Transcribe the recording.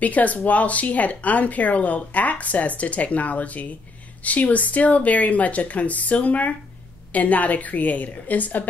Because while she had unparalleled access to technology, she was still very much a consumer and not a creator. It's